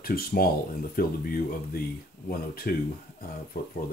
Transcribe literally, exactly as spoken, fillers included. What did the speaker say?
too small in the field of view of the one oh two uh, for, for